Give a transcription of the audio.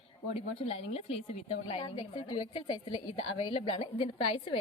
Body portion ലൈനിങ്ങിൽ, sleeves without lining. XL, 2XL സൈസിൽ ഇത് available ആണ്. ഇതിന്റെ പ്രൈസ്.